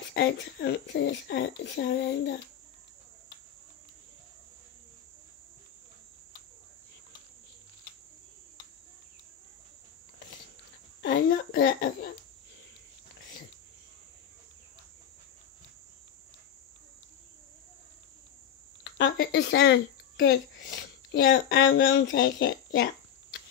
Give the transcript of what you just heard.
I can't finish out the calendar. I'm not gonna. I put the 7. Good. No, I will take it. Yeah.